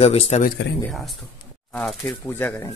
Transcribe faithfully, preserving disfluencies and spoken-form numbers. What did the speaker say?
स्थापित करेंगे आज तो। हाँ, फिर पूजा करेंगे।